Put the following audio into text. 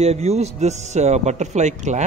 We have used this butterfly clamp.